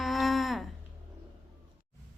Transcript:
ะ